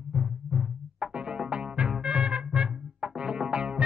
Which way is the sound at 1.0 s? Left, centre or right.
Right.